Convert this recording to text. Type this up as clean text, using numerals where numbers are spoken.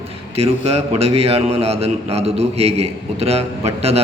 ತಿರುಕ ಪೊಡವಿಯಾಳ್ಮನಾದುದು ಹೇಗೆ? ಉತ್ತರ.